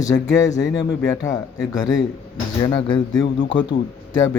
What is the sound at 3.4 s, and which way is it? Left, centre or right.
Speech, left.